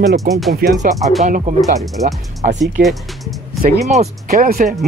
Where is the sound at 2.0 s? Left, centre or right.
Right.